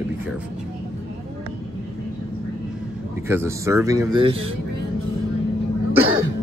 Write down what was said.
Be careful. Because a serving of this